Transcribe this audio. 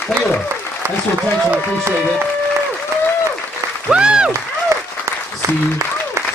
Thank you. Thanks for your attention. I appreciate it. And, see you.